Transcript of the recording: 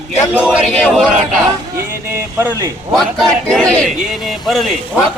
ಗೆಲ್ಲುವವರೆಗೆ ಹೋರಾಟ. ಏನೇ ಬರಲಿ, ಒಗ್ಗಟ್ಟಿರಲಿ. ಏನೇ ಬರಲಿ.